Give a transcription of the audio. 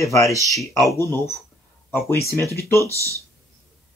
Levar este algo novo ao conhecimento de todos.